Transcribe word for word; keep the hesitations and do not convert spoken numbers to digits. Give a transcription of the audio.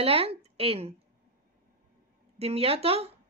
Land in Damietta.